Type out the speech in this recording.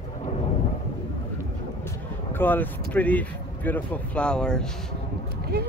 Call it pretty beautiful flowers.